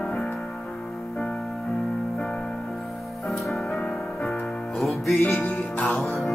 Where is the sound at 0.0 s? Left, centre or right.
Centre.